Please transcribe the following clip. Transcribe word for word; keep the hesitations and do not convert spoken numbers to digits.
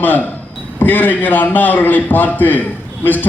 பேரறிஞர் அண்ணா அவர்களை பார்த்து, மிஸ்டர்.